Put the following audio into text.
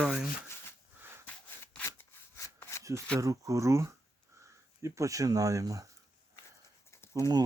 Цю стару кору і починаємо. Кому